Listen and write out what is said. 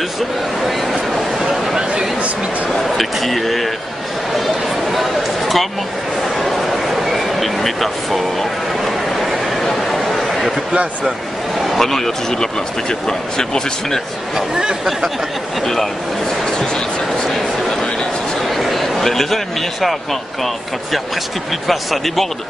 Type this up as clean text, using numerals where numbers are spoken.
Et qui est comme une métaphore. Il n'y a plus de place, là. Oh non, il y a toujours de la place, t'inquiète pas. C'est un professionnel de la vie. Les gens aiment bien ça quand il n'y a presque plus de place, ça déborde.